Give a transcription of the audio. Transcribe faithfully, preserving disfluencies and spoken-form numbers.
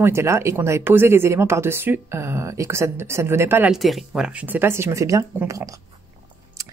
Était là et qu'on avait posé les éléments par-dessus euh, et que ça, ça ne venait pas l'altérer. Voilà, je ne sais pas si je me fais bien comprendre.